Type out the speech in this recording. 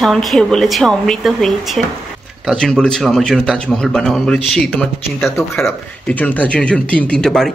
শাওন খেয়ে বলেছে অমৃত হয়েছে। তাজরিন বলেছিল আমার জন্য তাজমহল বানাও, আমি বলেছি তোমার চিন্তা তো খারাপ, এর জন্য তাজরিনের জন্য তিনটে বাড়ি।